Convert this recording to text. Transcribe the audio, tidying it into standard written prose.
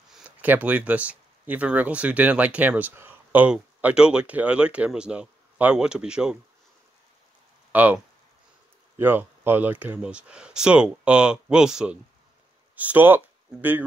I can't believe this. Even Wrinklesuit didn't like cameras. Oh, I don't like I like cameras now. I want to be shown. Oh. Yeah, I like cameras. So, Wilson, stop being